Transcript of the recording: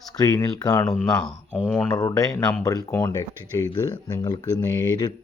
സ്ക്രീനിൽ കാണുന്ന ഓണറുടെ നമ്പറിൽ കോൺടാക്റ്റ് ചെയ്ത് നിങ്ങൾക്ക് നേരിട്ട്.